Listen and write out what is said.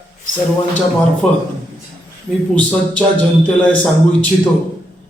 सर्वांच्या मार्फत मी पुसदच्या जनतेला हे सांगू इच्छितो.